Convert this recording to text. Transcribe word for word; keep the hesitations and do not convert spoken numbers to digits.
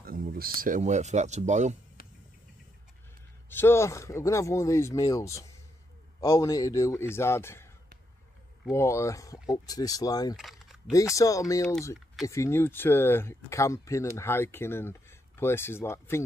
And we'll just sit and wait for that to boil. So we're gonna have one of these meals. All we need to do is add water up to this line. These sort of meals, if you're new to camping and hiking and places like things.